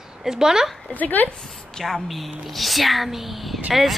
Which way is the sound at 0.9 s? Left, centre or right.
Left.